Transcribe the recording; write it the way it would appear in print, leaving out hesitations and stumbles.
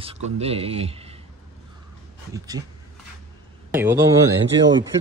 있을 건데 있지? 요 놈은 엔진오일.